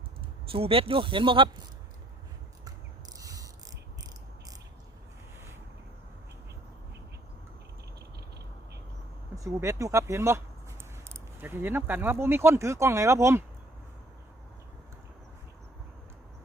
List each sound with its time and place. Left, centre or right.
0.5 s speech: right
3.2 s a sound: centre
9.3 s speech: centre